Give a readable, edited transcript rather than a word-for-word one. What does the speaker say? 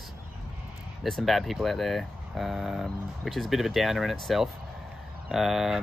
There's some bad people out there, which is a bit of a downer in itself.